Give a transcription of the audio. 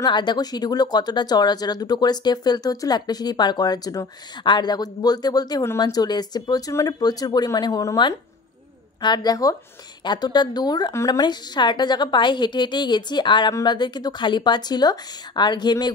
আর দেখো সিঁড়িগুলো কতটা চড়া চড়া, দুটো করে স্টেপ ফেলতে হচ্ছিলো একটা সিঁড়ি পার করার জন্য। আর দেখো বলতে বলতে হনুমান চলে এসেছে, প্রচুর মানে প্রচুর পরিমাণে হনুমান। আর দেখো এতটা দূর আমরা মানে সারাটা জায়গা পায়ে হেঁটে হেঁটেই গেছি, আর আমাদের কিন্তু খালি পা ছিল আর ঘেমে।